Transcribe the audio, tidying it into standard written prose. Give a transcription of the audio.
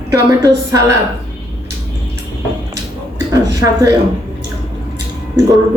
Tomato সালাদ আর সাথে গরুর।